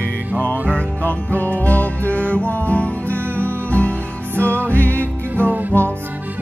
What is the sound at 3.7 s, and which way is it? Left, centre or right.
Music, left.